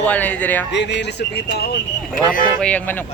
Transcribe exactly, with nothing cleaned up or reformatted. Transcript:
Wala ni dire. Di ni lisod taon. Wapo kay ang manok.